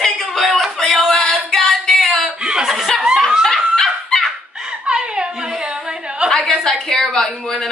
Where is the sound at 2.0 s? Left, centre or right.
Centre.